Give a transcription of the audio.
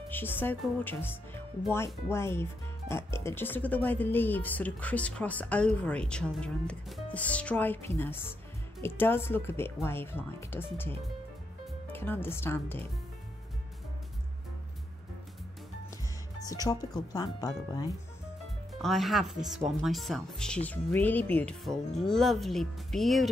She's so gorgeous. White wave. Just look at the way the leaves sort of crisscross over each other and the stripiness. It does look a bit wave-like, doesn't it? Can understand it. It's a tropical plant, by the way. I have this one myself. She's really beautiful, lovely, beautiful.